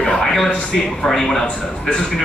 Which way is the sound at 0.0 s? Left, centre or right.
Left.